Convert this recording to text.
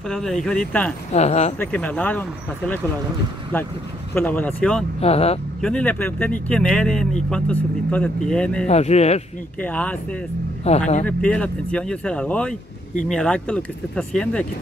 Pero le dije ahorita, que me hablaron para hacer la colaboración. Ajá. Yo ni le pregunté ni quién eres, ni cuántos suscriptores tienes. Así es. Ni qué haces. Ajá. A mí me pide la atención, yo se la doy y me adapto a lo que usted está haciendo. Y aquí